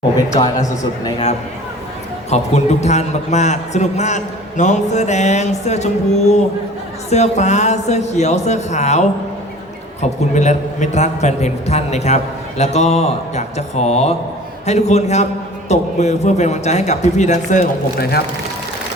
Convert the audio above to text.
ผม enjoy กันสุดๆนะครับ ขอบคุณทุกท่านมากๆ สนุกมาก น้องเสื้อแดง เสื้อชมพู เสื้อฟ้า เสื้อเขียว เสื้อขาว ขอบคุณมิตรรักแฟนเพลงทุกท่านนะครับ แล้วก็อยากจะขอให้ทุกคนครับ ตบมือเพื่อเป็นกำลังใจให้กับพี่ๆแดนเซอร์ของผมหน่อยครับ